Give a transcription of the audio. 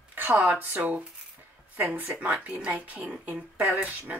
cards or things. It might be making embellishments.